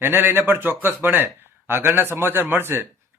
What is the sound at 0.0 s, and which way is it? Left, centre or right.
Speech, right.